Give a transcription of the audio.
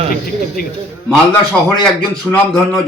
মালদা শহরে একজন সুনামধন্য।